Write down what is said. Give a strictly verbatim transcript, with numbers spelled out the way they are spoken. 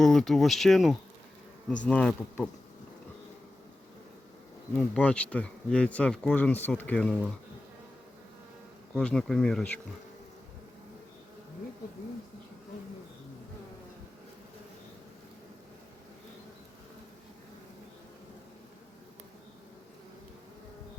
Ту вощину, не знаю, по, по... Ну, бачите, яйце в кожен сот кинуло. Кожну комірочку. Ми подивимося, що там внизу.